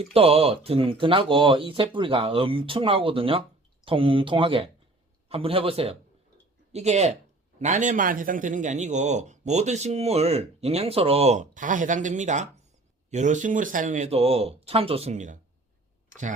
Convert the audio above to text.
잎도 튼튼하고 이 새뿌리가 엄청 나오거든요. 통통하게 한번 해보세요. 이게 난에만 해당되는 게 아니고 모든 식물 영양소로 다 해당됩니다. 여러 식물 사용해도 참 좋습니다. 자,